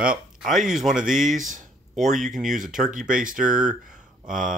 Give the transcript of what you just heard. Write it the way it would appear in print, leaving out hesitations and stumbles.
Well, I use one of these, or you can use a turkey baster.